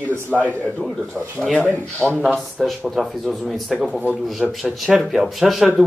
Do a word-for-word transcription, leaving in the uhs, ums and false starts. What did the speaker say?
Jedes Leid erduldet hat als Nie, Mensch. On nas też potrafi zrozumieć z tego powodu, że przecierpiał, przeszedł.